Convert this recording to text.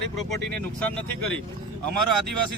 પ્રોપર્ટીને નુકસાન નથી કરી. અમારો આદિવાસી.